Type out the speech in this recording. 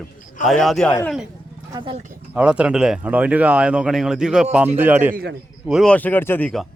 അയാതി ആയ അവിടെ എത്ര ഉണ്ടല്ലേ? കണ്ടോ, അതിന്റെ ആയ നോക്കണേ നിങ്ങൾ. ഇതൊക്കെ പന്ത് ചാടി ഒരു വർഷം അടിച്ചാൽ തീക്കാം.